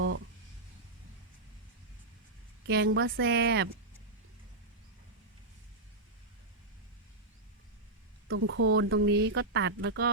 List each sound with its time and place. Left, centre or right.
2.6 s a woman's voice: right
8.3 s speech: right